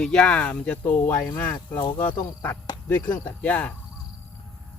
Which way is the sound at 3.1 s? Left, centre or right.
Left.